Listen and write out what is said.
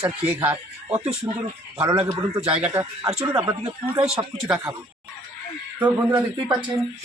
খেয়ে ঘাট, কত সুন্দর ভালো লাগে বলুন তো জায়গাটা। আর চলুন আপনাদেরকে পুরোটাই সব কিছু দেখাবো। তো বন্ধুরা দেখতেই পাচ্ছেন।